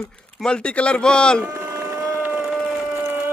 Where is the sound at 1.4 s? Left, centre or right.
Centre.